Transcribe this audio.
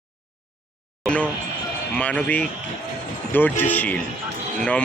মানবিক, ধৈর্যশীল।